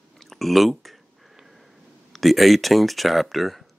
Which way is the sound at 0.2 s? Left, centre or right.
Centre.